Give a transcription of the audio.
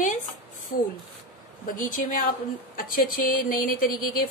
Means फूल। बगीचे में आप अच्छे अच्छे नए नए तरीके के।